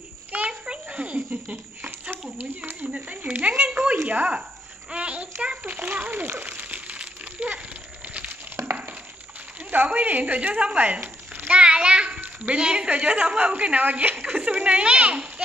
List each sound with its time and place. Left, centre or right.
0.3 s a sound: right
1.3 s a child's voice: right
6.4 s crumpling: right
8.6 s crushing: right
9.7 s a woman's voice: right
14.3 s a sound: right